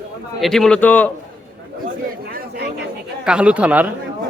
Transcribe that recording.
এটি মূলত কাহালু থানার।